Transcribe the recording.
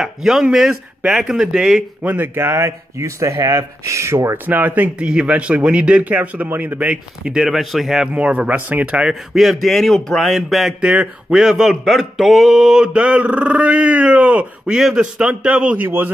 Young Miz back in the day when the guy used to have shorts. Now, I think he eventually, when he did capture the Money in the Bank, he did eventually have more of a wrestling attire. We have Daniel Bryan back there. We have Alberto Del Rio. We have the Stunt Devil. He wasn't